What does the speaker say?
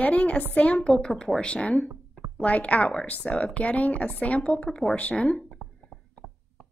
Getting a sample proportion like ours. So of getting a sample proportion